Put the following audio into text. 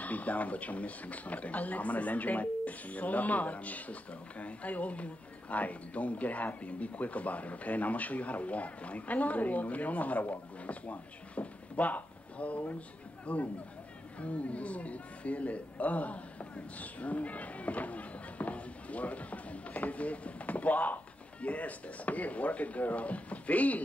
Be down, but you're missing something. Alexis, I'm gonna lend you my and you're so lucky that I'm your sister, okay? I owe you. I don't get happy and be quick about it, okay? Now I'm gonna show you how to walk, right? I know how to walk. No, you don't know how to walk, Grace. Watch. Bop. Pose. Boom. Boom. That's it. Feel it. And strong. Work and pivot. Bop. Yes, that's it. Work it, girl. Feel.